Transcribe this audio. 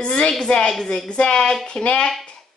Zigzag, zigzag, connect.